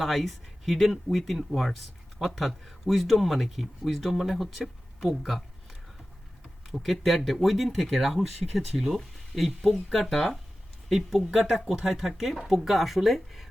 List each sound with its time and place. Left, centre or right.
0.0 s speech: centre
6.7 s speech: centre